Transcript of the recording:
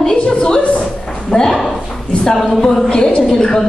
Ali Jesus, né? Estava no banquete, aquele banquete.